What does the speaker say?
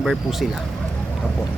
Po sila. Opo.